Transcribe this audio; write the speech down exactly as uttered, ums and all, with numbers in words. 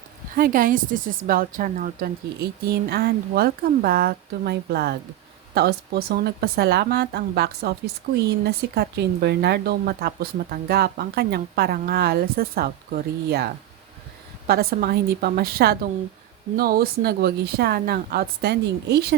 Hi guys, this is Belle Channel twenty eighteen and welcome back to my vlog. Taos-pusong nagpasalamat ang box office queen na si Kathryn Bernardo matapos matanggap ang kanyang parangal sa South Korea. Para sa mga hindi pa masyadong knows, nagwagi siya ng Outstanding Asian